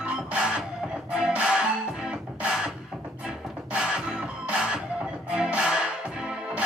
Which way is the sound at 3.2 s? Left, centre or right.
Centre.